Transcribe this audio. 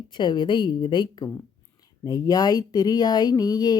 விதை விதைக்கும் நெய்யாய் திரியாய் நீயே.